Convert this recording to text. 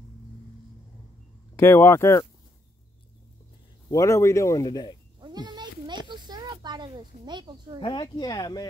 Okay, Walker. What are we doing today? We're gonna make maple syrup out of this maple tree. Heck yeah, man.